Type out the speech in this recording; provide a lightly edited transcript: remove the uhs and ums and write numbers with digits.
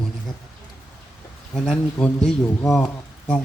นะครับ เพราะนั้นคนที่อยู่ก็ต้อง